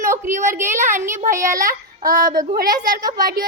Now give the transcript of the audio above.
नोकरीवर गेला आणि भैयाला घोड्यासारखा पाठीवर.